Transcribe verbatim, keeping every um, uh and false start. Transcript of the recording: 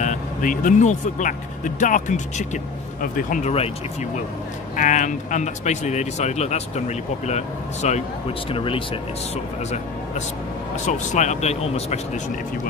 The, the Norfolk Black, the darkened chicken of the Honda range, if you will. And, and that's basically, they decided, look, that's done really popular, so we're just gonna release it. It's sort of as a, a, a sort of slight update, almost special edition, if you will.